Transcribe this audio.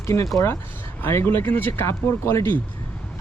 স্কিনের করা। আর এগুলো কিন্তু হচ্ছে কাপড় কোয়ালিটি।